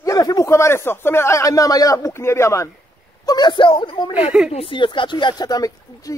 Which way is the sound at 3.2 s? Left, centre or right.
Left.